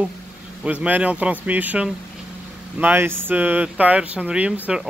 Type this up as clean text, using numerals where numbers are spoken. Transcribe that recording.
with manual transmission, nice tires and rims.